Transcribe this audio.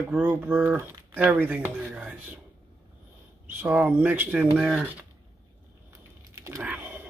Grouper, everything in there, guys. It's all mixed in there.